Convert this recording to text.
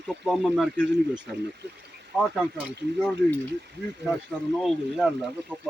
Toplanma merkezini göstermektir. Hakan kardeşim, gördüğün gibi büyük taşların olduğu yerlerde toplanma.